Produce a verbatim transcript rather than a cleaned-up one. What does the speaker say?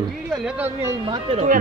Video लेता नहीं माते।